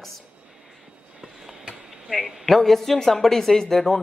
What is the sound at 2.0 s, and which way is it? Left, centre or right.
A woman's voice, centre.